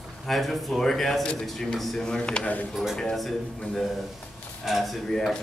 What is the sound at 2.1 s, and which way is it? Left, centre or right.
Speech, centre.